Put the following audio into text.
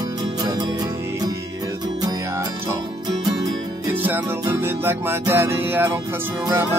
when they hear the way I talk. It sounds a little bit like my daddy. I don't cuss around my